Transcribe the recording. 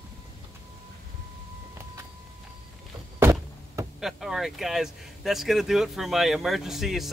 All right, guys, that's gonna do it for my emergency